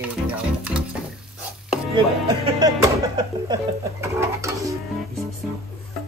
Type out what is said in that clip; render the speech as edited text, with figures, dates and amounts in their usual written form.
This is.